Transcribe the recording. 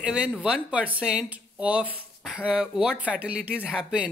Even 1% of what fatalities happen.